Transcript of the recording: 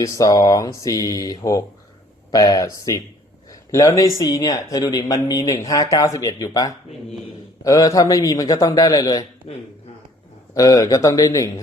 2 4 6 8 10แล้วใน C เนี่ยเธอดูดิมันมี1 5 9 11อยู่ปะ ไม่มี เออถ้าไม่มีมันก็ต้องได้อะไรเลย 1 5 เออก็ต้องได้1